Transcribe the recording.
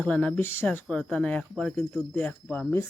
না বিশ্বাস করতা না, একবার কিন্তু দেখবা, মিস।